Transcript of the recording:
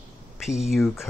PU